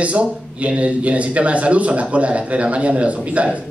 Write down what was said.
Eso, y en el sistema de salud son las colas de las 3 de la mañana en los hospitales.